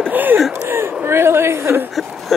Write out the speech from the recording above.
Really?